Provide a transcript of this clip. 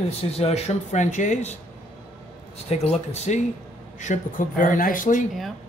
This is shrimp francaise. Let's take a look and see. Shrimp are cooked very nicely. Yeah.